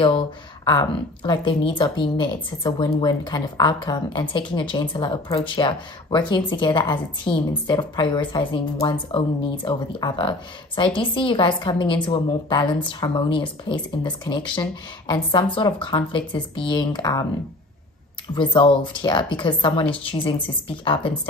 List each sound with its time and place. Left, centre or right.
0.0 s a woman's voice: left
18.3 s a woman's voice: centre